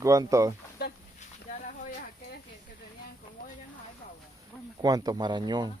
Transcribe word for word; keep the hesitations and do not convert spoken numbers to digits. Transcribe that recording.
¿Cuántos? Ya las joyas aquellas que, que tenían como ya no hay, babo. ¿Cuántos, Marañón?